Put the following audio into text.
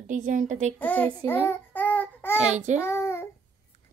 ডিজাইনটা দেখতে চাইছিলেন, এই যে।